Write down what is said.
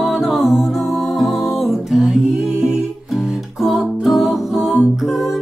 の歌いことほく。